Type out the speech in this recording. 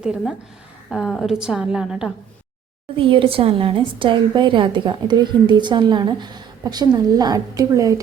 തരുന്ന ഒരു ചാനലാണ് കേട്ടോ. ഇത് ഈ ഒരു ചാനലാണ് സ്റ്റൈൽ ബൈ രാധിക. ഇതൊരു ഹിന്ദി ചാനലാണ്. പക്ഷെ നല്ല അടിപൊളിയായിട്ട്.